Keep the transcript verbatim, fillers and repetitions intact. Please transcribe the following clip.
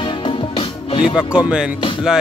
Leave a comment, like.